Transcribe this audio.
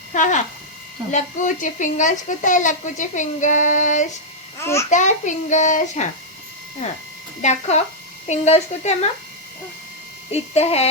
हा, लक्कूचे फिंगर्स कुठे आहे? लक्कूचे फिंगर्स कुठे आहे? फिंगर्स, हा, दाखव. फिंगर्स कुठे आहे मग? इथं है.